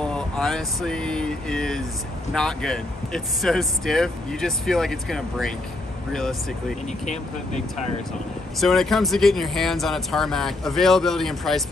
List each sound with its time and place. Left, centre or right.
0.0 s speech: centre
8.5 s speech: centre